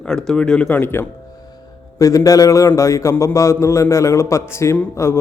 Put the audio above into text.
അടുത്ത വീഡിയോയിൽ കാണിക്കാം. അപ്പോൾ ഇതിന്റെ ഇലകൾ കണ്ടോ, ഈ കമ്പം ഭാഗത്തു നിന്നുള്ള ഇലകൾ പച്ചയും അതുപോലെ.